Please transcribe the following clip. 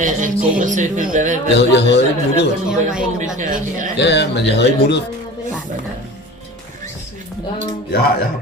Jeg havde ikke mulighed. เนี่ยไว้กำลังเล่นนะ Ja, ja, men jeg havde ikke mulighed. Jeg har.